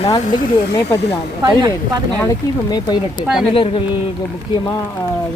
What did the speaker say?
இன்றைக்கு மே 14, 17, நாளைக்கு மே 18. தமிழர்களுக்கு முக்கியமாக.